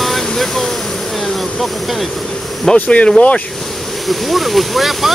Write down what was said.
Nickel, and a couple pennies. Mostly in the wash? The quarter was way up high.